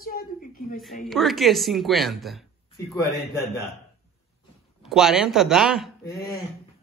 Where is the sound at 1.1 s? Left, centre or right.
Centre.